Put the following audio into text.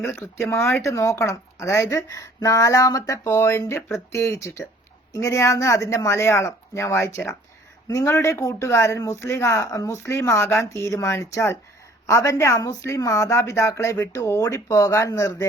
കൃത്യമായിട്ട് നോക്കണം. അതായത് നാലാമത്തെ പോയിന്റ് പ്രത്യേകിച്ചിട്ട് ഇങ്ങനെയാണ് അതിന്റെ മലയാളം ഞാൻ വായിച്ചുതരാം. നിങ്ങളുടെ കൂട്ടുകാരൻ മുസ്ലിം ആകാൻ തീരുമാനിച്ചാൽ അവന്റെ അമുസ്ലിം മാതാപിതാക്കളെ വിട്ട് ഓടിപ്പോകാൻ നിർദ്ദേശം.